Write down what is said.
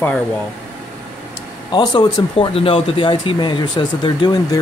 Firewall. Also, it's important to note that the IT manager says that they're doing their